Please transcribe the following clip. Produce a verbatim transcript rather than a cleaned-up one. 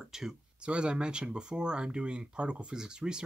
Two. So as I mentioned before, I'm doing particle physics research.